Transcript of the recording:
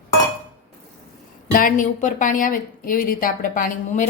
દાળની ઉપર પાણી આવે એવી રીતે આપણે પાણી ઉમેરવાનું.